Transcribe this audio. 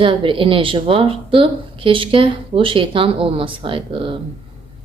Güzel bir enerji vardı. Keşke bu şeytan olmasaydı.